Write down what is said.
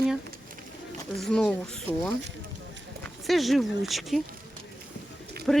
Знову сон. Це живучки.